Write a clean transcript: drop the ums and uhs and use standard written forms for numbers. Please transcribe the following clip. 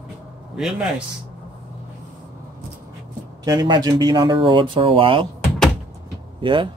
Real nice. Can't imagine being on the road for a while. Yeah.